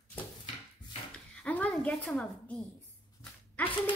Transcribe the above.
I'm gonna get some of these. Actually,